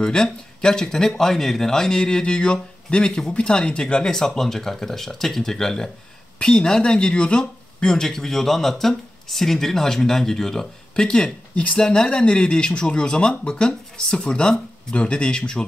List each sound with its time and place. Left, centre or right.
0.0 s speech: centre
11.5 s speech: left
11.8 s speech: centre